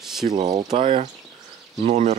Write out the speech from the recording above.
Сила Алтая номер.